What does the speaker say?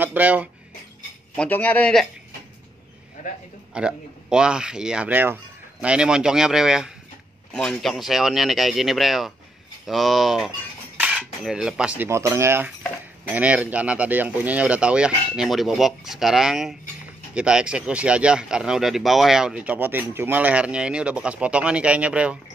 Bro. Moncongnya ada nih, Dek? Ada itu. Ada. Wah, iya, Bro. Nah, ini moncongnya, Bro ya. Moncong seonnya nih kayak gini, Bro. Tuh. Ini udah dilepas di motornya ya. Nah, ini rencana tadi yang punyanya udah tahu ya. Ini mau dibobok. Sekarang kita eksekusi aja karena udah di bawah ya, udah dicopotin. Cuma lehernya ini udah bekas potongan nih kayaknya, Bro.